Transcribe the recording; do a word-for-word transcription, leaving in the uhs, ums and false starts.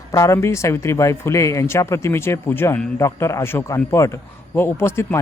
प्रारंभी सावित्रीबाई फुले यांच्या प्रतिमेचे पूजन डॉक्टर अशोक अनपट व उपस्थित.